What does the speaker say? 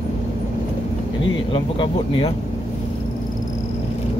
Ini lampu kabut nih ya.